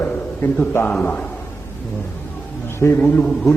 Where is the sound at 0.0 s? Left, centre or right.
Left.